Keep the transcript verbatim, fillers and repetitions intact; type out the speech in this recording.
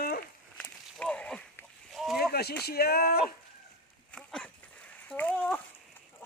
Nghe cả xí xí.